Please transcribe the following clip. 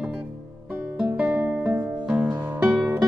(no speech)